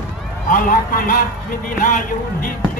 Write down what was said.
על הקמת מדינה יהודית.